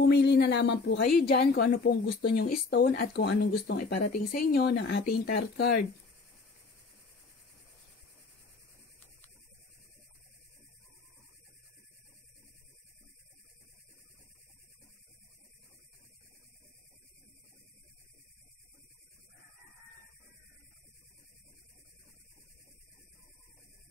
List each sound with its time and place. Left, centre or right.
0.0 s a woman's voice: left